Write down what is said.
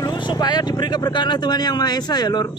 Supaya diberi keberkahan oleh Tuhan Yang Maha Esa ya, Lur.